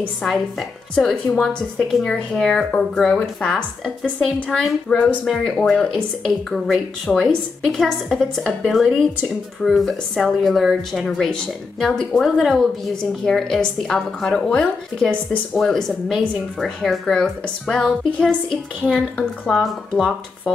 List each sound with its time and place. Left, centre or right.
0.2 s a woman's voice: centre
4.8 s a woman's voice: centre
12.2 s a woman's voice: centre